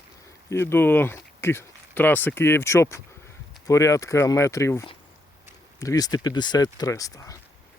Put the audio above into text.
І до траси Київ-Чоп порядка метрів 250-300.